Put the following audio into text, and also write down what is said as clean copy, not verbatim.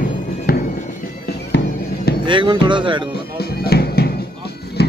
एक मिनट थोड़ा साइड में।